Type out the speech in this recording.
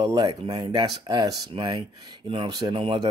Elect, man. That's us, man. You know what I'm saying? The ones